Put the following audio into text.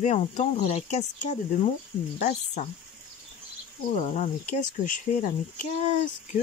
Entendre la cascade de mon bassin. Oh là là, mais qu'est-ce que je fais là? Mais qu'est-ce que